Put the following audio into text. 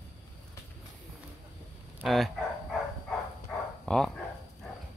Đây. Đó.